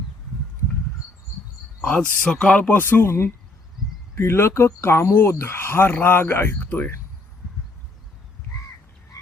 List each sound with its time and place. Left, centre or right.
1.8 s speech: left
2.6 s speech: left
2.8 s speech: left
9.1 s frog: left